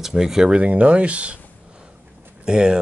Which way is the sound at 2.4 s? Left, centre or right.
Centre.